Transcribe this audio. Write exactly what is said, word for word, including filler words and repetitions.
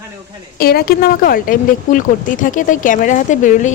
এরা কিন্তু আমাকে all time leg পুল করতেই থাকে, তাই ক্যামেরা হাতে বেরোলেই।